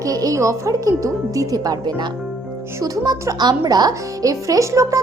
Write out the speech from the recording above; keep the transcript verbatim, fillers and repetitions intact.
এই অফার কিন্তু দিতে পারবে না। শুধুমাত্র আমরা এই ফ্রেশ লোকনাথ।